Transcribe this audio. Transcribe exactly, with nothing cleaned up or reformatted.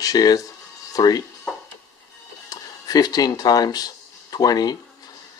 Is three. fifteen times twenty.